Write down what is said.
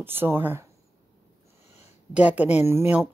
Or Decadent milk.